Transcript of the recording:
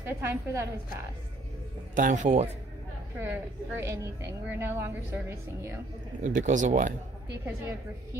The time for that has passed. Time for what? For anything. We're no longer servicing you. Because of why? Because you have refused.